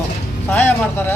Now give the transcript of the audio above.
ಸಹಾಯ ಮಾಡ್ತಾರೆ.